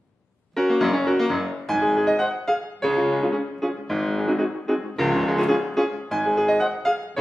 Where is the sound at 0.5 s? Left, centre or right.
Centre.